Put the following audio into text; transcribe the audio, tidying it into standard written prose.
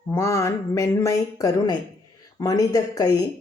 மான் மென்மை கருணை, மனித கை.